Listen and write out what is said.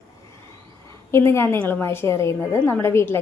ഇന്ന് ഞാൻ നിങ്ങളുമായി ഷെയർ ചെയ്യുന്നത് നമ്മുടെ വീട്ടിലെ